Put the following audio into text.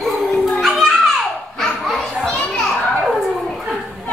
I got it! I get it!